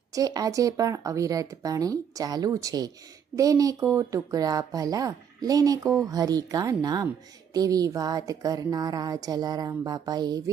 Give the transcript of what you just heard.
જે આજે પણ અવિરતપણે ચાલુ છે. દેને કો ટુકડા ભલા, લેને કો હરિ કા નામ, તેવી વાત કરનારા જલારામ બાપાએ.